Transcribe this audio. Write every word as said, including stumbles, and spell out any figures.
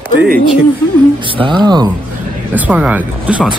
Thick. Stop. That's why I got. This why.